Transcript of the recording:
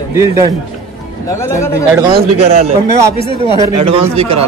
Deal done. Advance भी करा ले। और मैं वापस नहीं दूंगा अगर नहीं एडवांस भी करा।